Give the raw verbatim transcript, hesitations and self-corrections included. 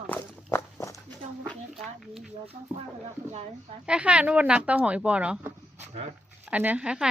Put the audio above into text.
ที่ต้องเสียกะดีเดี๋ยวต้องป้าขยับขยายไป คล้ายๆนู่นนักเต้าของอีปอเนาะ ฮะ อันเนี้ยคล้ายๆ